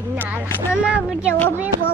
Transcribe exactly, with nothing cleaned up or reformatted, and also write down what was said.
妈妈不叫我。